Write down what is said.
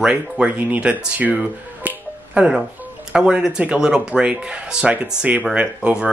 Break where you needed to, I don't know, I wanted to take a little break so I could savor it over.